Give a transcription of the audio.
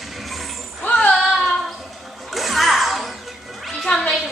Whoa! How? You can't make it.